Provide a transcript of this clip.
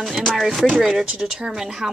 In my refrigerator to determine how